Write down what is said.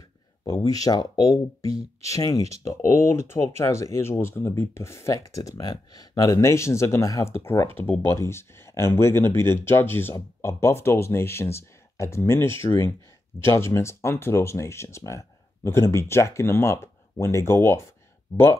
But we shall all be changed. All the 12 tribes of Israel is going to be perfected, man. Now, the nations are going to have the corruptible bodies, and we're going to be the judges above those nations, administering judgments unto those nations, man. We're going to be jacking them up when they go off. But